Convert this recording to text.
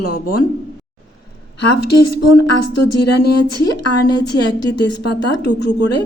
লবণ, half teaspoon আস্ত জিরা নিয়েছি, আর নিয়েছি একটি তেজপাতা টুকরো করে।